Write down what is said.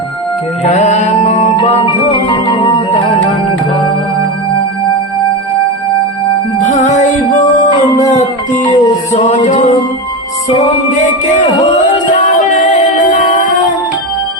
কেন বাঁধো দালান ঘর? ভাই বোন আত্মীয় স্বজন সঙ্গে কেহ যাবে না।